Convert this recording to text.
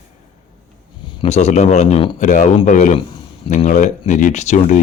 നബി പറഞ്ഞു, രാവും പകലും നിങ്ങളെ നിരീക്ഷിച്ചുകൊണ്ടിരിക്കുന്ന.